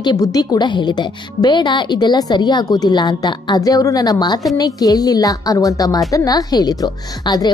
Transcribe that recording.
ಬುದ್ಧಿ ಕೂಡ ಹೇಳಿದೆ, ಬೇಡ ಇದೆಲ್ಲ ಸರಿಯಾಗೋದಿಲ್ಲ ಅಂತ. ಆದ್ರೆ ಅವರು ನನ್ನ ಮಾತನ್ನೇ ಕೇಳಲಿಲ್ಲ ಅನ್ನುವಂತ ಮಾತನ್ನ ಹೇಳಿದ್ರು. ಆದ್ರೆ